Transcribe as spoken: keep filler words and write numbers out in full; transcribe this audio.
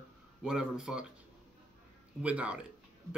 whatever the fuck, without it.